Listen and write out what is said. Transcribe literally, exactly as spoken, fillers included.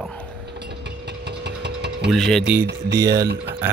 والجديد ديال.